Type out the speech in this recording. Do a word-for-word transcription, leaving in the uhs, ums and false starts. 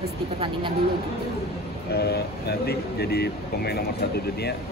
Di pertandingan dulu gitu. Uh, nanti jadi pemain nomor satu dunia.